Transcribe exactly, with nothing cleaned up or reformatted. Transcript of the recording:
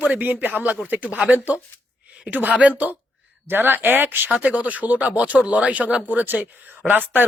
উপরে বিএনপি হামলা করছে। একটু ভাবেন তো, একটু ভাবেন তো, যারা একসাথে গত ষোলোটা বছর লড়াই সংগ্রাম করেছে, রাস্তায়।